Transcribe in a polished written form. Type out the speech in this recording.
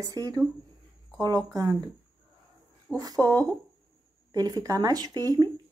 Tecido, colocando o forro, pra ele ficar mais firme.